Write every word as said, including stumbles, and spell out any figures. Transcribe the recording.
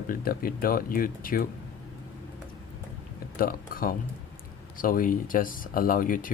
w w dot youtube dot com. So we just allow YouTube.